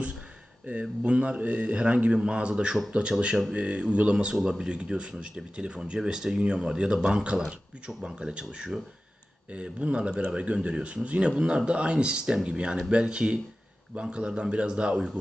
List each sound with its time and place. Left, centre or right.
0.7 s speech: right